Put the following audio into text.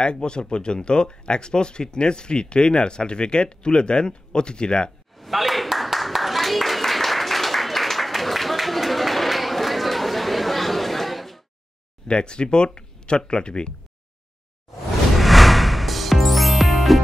1 বছর পর্যন্ত expose fitness free trainer certificate তুলে দেন অতিথিরা। Desk report, Chattala TV.